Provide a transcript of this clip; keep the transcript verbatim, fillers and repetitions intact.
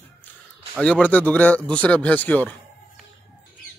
आइए बढ़ते दूसरे दूसरे अभ्यास की ओर।